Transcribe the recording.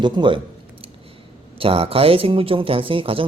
높은 거예요. 자, 가해 생물종 다양성이 가장